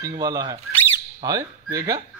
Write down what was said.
वाला है। हाय देखा।